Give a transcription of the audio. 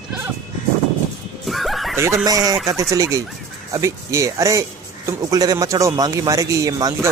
तो ये तो मैं करते चली गई। अभी ये, अरे तुम उकले पे मत चढ़ो, मांगी मारेगी। ये मांगी का।